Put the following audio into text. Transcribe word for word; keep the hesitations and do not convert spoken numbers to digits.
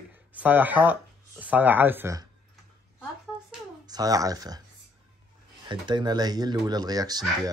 صراحة ساره عارفه. عارفه ساره. ساره عارفه، حيت درنا لها هي الأولى ال réaction ديالها.